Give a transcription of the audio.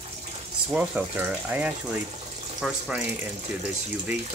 Swirl filter, I actually first run it into this UV.